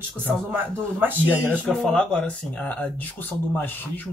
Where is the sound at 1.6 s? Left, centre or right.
Centre.